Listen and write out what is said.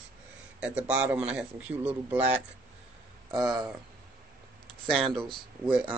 at the bottom, and I had some cute little black sandals with